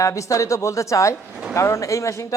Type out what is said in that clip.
বিস্তারিত বলতে চাই, কারণ এই মেশিনটা।